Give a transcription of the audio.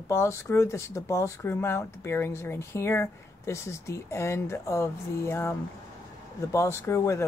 Ballscrew, this is the ball screw mount. The bearings are in here. This is the end of the ball screw where the